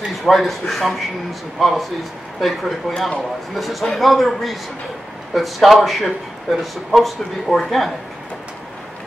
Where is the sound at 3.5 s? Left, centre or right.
Centre.